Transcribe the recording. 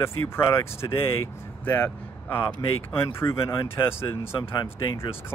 A few products today that make unproven, untested, and sometimes dangerous claims.